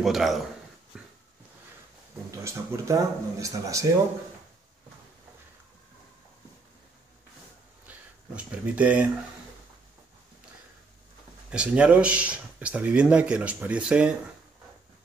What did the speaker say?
Empotrado. Junto a esta puerta donde está el aseo, nos permite enseñaros esta vivienda que nos parece.